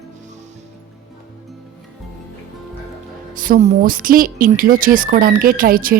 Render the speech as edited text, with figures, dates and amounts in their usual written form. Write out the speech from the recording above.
So mostly ఇంట్లో చేసుకోవడానికే try చేయండి.